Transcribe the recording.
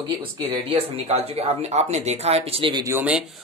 होगी उसकी रेडियस हम निकाल चुके हैं। आपने देखा है पिछले वीडियो में।